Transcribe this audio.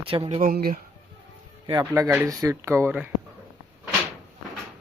त्याच्यामुळे पाहून घ्या, हे आपल्या गाडीचं सीट कवर आहे.